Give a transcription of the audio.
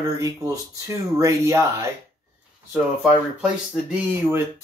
Equals 2 radii. So if I replace the D with